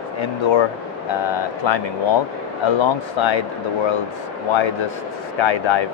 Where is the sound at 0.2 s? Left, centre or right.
Left.